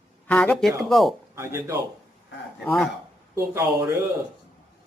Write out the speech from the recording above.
5 กับ 7 กับ 9 579 579 ตัวเก่าเด้อ